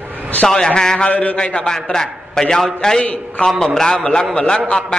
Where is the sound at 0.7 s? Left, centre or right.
Centre.